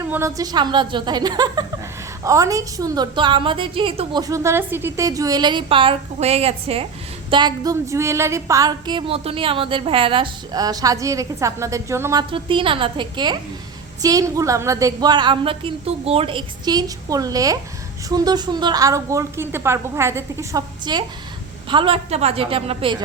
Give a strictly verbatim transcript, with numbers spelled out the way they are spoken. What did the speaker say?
মনে হচ্ছে সাম্রাজ্য, তাই না? অনেক সুন্দর। তো আমাদের যেহেতু বসুন্ধরা সিটিতে জুয়েলারি পার্ক হয়ে গেছে, তো একদম জুয়েলারি পার্কের মতনই আমাদের ভাইয়ারা সাজিয়ে রেখেছে আপনাদের জন্য। মাত্র তিন আনা থেকে চেইনগুলো আমরা দেখবো। আর আমরা কিন্তু গোল্ড এক্সচেঞ্জ করলে সুন্দর সুন্দর আরো গোল্ড কিনতে পারবো ভাইয়াদের থেকে, সবচেয়ে ভালো একটা বাজেটে আমরা পেয়ে যাব।